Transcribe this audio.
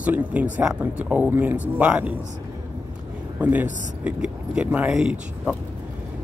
Certain things happen to old men's bodies when they get my age.